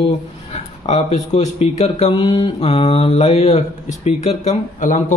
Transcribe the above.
आप इसको speaker cum light, speaker cum alarm.